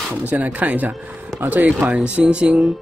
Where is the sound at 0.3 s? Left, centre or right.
Right.